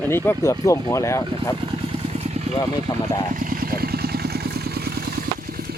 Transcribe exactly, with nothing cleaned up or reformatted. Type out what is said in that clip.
อันนี้ก็เกือบท่วมหัวแล้วนะครับ ถือว่าไม่ธรรมดาครับ